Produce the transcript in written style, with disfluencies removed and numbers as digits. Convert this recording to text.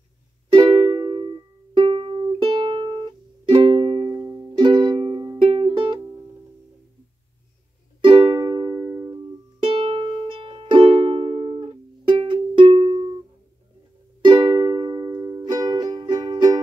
(no speech)